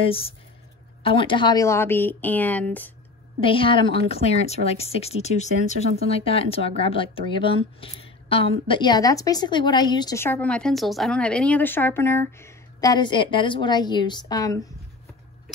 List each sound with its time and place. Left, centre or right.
0.0 s a woman's voice: left; by 2.9 s centre
3.3 s a woman's voice: left